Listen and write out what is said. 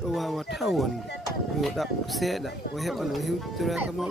Waawataa wonde. Ko yo ɗaɓɓu seeɗa, o heɓa no o hewtitoroya ka mawɓe.